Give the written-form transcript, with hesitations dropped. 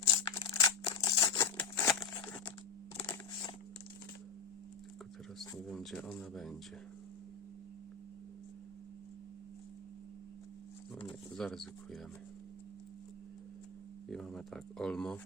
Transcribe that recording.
Tylko teraz nie wiem, gdzie ona będzie. No nie, zaryzykujemy. I mamy tak, Olmo.